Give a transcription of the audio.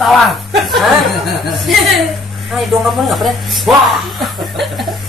Tawang. Hah? Nah, hidung kamu ini apa deh? Wah.